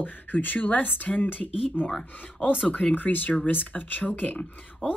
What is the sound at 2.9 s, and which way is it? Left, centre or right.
Speech, left.